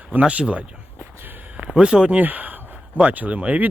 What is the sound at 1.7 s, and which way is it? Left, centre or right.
Speech, right.